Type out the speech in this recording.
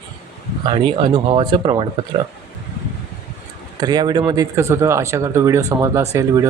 आणि अनुभवाचं प्रमाणपत्र. तर या व्हिडिओमध्ये इतकंच होतं. आशा करतो व्हिडिओ समजला असेल. व्हिडिओ.